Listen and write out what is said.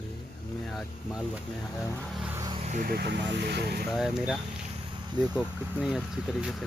मैं आज माल भरने आया हूँ। ये देखो माल लोड हो रहा है मेरा। देखो कितनी अच्छी तरीके से।